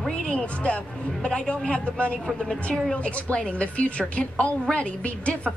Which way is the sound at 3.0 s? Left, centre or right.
Left.